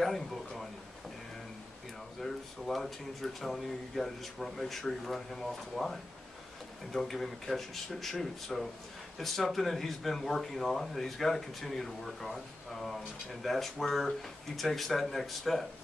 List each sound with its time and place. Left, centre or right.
0.0 s speech: centre
2.2 s speech: centre